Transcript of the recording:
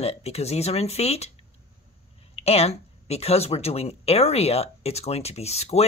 Because these are in feet, and because we're doing area, it's going to be square.